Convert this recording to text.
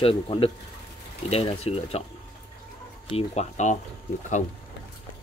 Chơi một con đực thì đây là sự lựa chọn. Chim quả to, ngực hồng.